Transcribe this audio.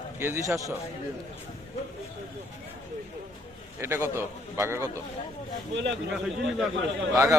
KG 700। এটা কত? বাঘা কত? বাঘা।